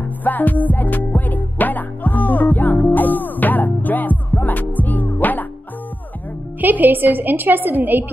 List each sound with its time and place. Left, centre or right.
0.2 s music: left
6.6 s a woman's voice: right